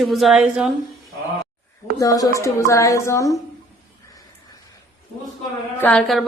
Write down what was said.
পূজার আয়োজন, ষষ্ঠী পূজার আয়োজন। কার কার।